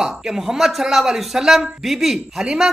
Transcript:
कि मोहम्मद सल्लल्लाहु अलैहि वसल्लम बीबी हलीमा।